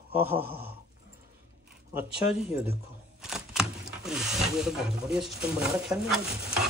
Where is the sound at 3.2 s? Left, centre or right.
Centre.